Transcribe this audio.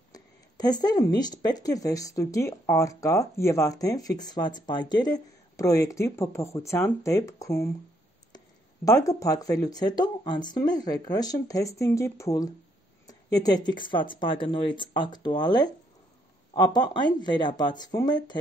Թեստերը միշտ պետք է վերստուգի առկա և արդեն ֆիքսված բագերը պրոյեկտի փոփոխության դեպքում։ Բագը փակվելուց հետո անցնում է regression testing-ի փուլ։ Եթե ֆիքսված բագը նորից ակտուալ է, ապա այն վերաբացվում է։